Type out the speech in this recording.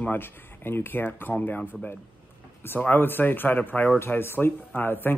Much and you can't calm down for bed. So I would say try to prioritize sleep. Thank